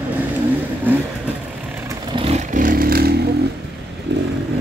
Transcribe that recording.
(no speech)